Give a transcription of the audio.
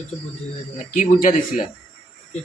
কিছু বুঝি নাই। না, কি বুঝা দিছিলা?